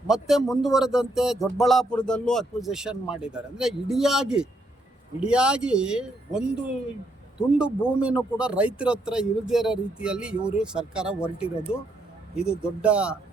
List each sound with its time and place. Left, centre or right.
0.1 s speech: centre
7.9 s speech: centre